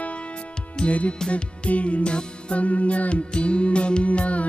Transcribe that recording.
ഞെരുക്കത്തിനപ്പം ഞാൻ തിന്നെന്ന.